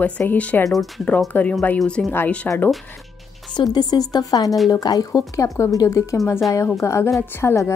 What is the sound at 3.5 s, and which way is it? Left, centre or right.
A woman's voice, left.